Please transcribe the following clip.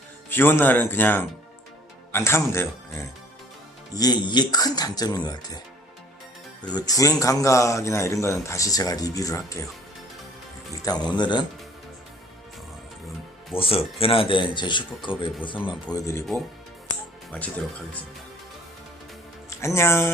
비 온 날은 그냥 안 타면 돼요. 예. 이게 큰 단점인 것 같아. 그리고 주행 감각이나 이런 거는 다시 제가 리뷰를 할게요. 일단 오늘은 이런 모습, 변화된 제 슈퍼컵의 모습만 보여드리고 마치도록 하겠습니다. 안녕.